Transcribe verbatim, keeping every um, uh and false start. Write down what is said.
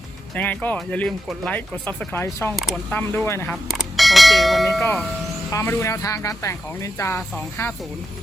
ยังไงก็อย่าลืมกดไลค์กด Subscribe ช่องกวนตั้มด้วยนะครับ โอเค วันนี้ก็พามาดูแนวทางการแต่งของ Ninja สองร้อยห้าสิบ